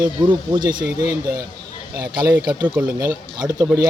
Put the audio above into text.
குரு பூஜை செய்து இந்த கலையை கற்றுக்கொள்ளுங்கள். அடுத்தபடியாக.